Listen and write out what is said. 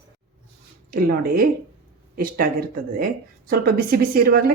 ಇಲ್ಲಿ ನೋಡಿ, ಇಷ್ಟಾಗಿರ್ತದೆ. ಸ್ವಲ್ಪ ಬಿಸಿ ಬಿಸಿ ಇರುವಾಗಲೇ.